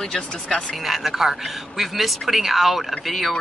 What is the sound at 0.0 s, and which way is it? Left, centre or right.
Speech, centre.